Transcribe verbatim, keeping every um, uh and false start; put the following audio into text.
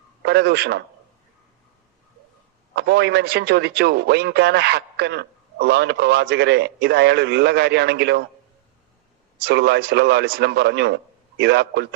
പരദൂഷണം. അപ്പോ ഈ മനുഷ്യൻ ചോദിച്ചു, വൈൻകാന ഹക്കൻ, അള്ളാഹുവിന്റെ പ്രവാചകരെ, ഇത് അയാൾ ഉള്ള കാര്യമാണെങ്കിലോ? റസൂലുള്ളാഹി സ്വല്ലല്ലാഹു അലൈഹി വസല്ലം പറഞ്ഞു, ഇദാ ഖുൽത.